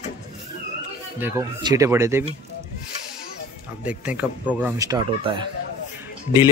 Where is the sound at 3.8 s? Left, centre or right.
Centre.